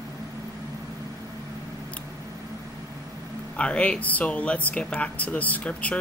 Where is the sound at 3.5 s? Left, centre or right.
Centre.